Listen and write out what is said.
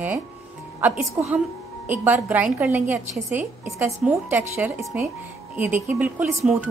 है। अब इसको हम एक बार ग्राइंड कर लेंगे अच्छे से। इसका स्मूथ टेक्सचर इसमें ये देखिए बिल्कुल स्मूथ।